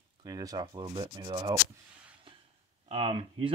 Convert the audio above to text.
Clean this off a little bit, maybe that'll help. He's